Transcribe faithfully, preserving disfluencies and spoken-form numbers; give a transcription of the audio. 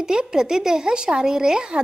ප්‍රතිදේහ ශරීරයේ.